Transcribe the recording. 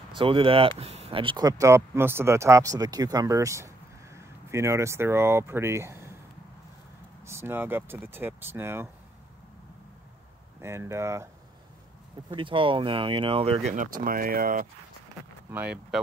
So we'll do that. I just clipped up most of the tops of the cucumbers. If you notice, they're all pretty snug up to the tips now. And they're pretty tall now, you know, they're getting up to my belly.